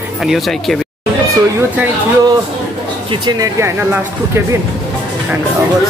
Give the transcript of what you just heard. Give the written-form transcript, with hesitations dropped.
अनि यो चाहिँ केबिन। सो यो चाहिँ थियो किचन एरिया होइन, लास्टको केबिन। एन्ड अब।